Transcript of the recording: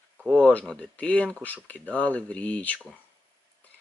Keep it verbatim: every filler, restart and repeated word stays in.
Кожну дитинку, щоб кидали в річку.